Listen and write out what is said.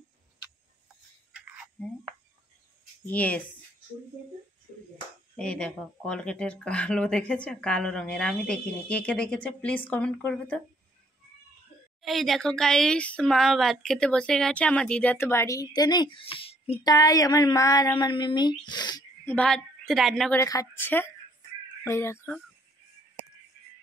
হ্যাঁ, ইয়েস, এই দেখো কলগেটের কালো দেখেছো, কালো রঙের। আমি দেখিনি, কে কে দেখেছে প্লিজ কমেন্ট করবে তো। এই দেখো গাইস, মা ভাত খেতে বসে গেছে। আমার দিদা তো বাড়িতে নেই, তাই আমার মা আর আমার মিমি ভাত রান্না করে খাচ্ছে। ওই দেখো।